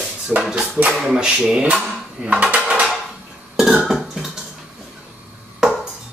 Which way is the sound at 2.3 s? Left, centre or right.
Right.